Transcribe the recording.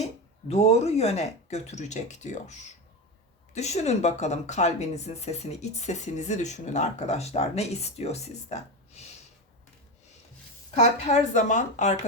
Doğru yöne götürecek diyor. Düşünün bakalım kalbinizin sesini, iç sesinizi düşünün arkadaşlar. Ne istiyor sizden? Kalp her zaman arkadaşlar.